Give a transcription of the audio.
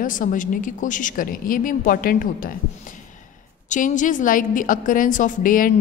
और समझने की कोशिश करें, ये भी इम्पॉर्टेंट होता है। Changes like the occurrence of day and